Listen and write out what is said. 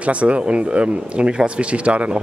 Klasse und für mich war es wichtig, da dann auch